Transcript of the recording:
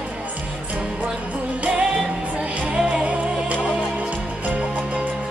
Someone who lends a hand.